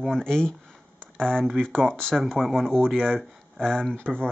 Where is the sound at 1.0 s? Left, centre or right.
Centre.